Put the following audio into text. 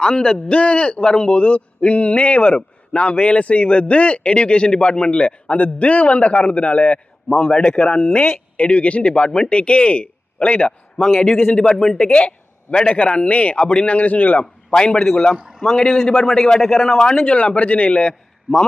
அந்த து வரும்போது இன்னே வரும். நான் வேலை செய்வது எஜுகேஷன் டிபார்ட்மெண்ட்ல. அந்த து வந்த காரணத்தினால මං වැඩ කරන්නේ எஜுகேஷன் டிபார்ட்மெண்ட் එකේ. ரைட்டா? මං எஜுகேஷன் டிபார்ட்மெண்ட்டுக்கே වැඩ කරන්නේ அப்படின்னு நாங்க என்ன செஞ்சுக்கலாம், பயன்படுத்திக் கொள்ளலாம். මං எஜுகேஷன் டிபார்ட்மெண்ட்டுக்கு වැඩ කරනවාன்னு சொல்லலாம், பிரச்சனை இல்லை. මම.